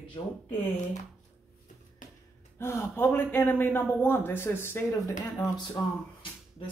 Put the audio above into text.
Joke. Public Enemy number one. This is state of the. This.